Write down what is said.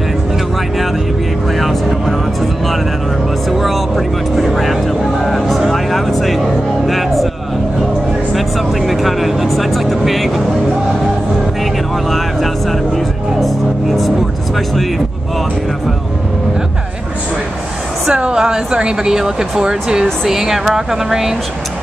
And you know, right now the NBA playoffs are going on, so there's a lot of that on our bus. So we're all pretty much pretty wrapped up in that. So I would say that's something that kind of, that's like the big thing in our lives outside of music. It's sports, especially football and the NFL. Okay. So is there anybody you're looking forward to seeing at Rock on the Range?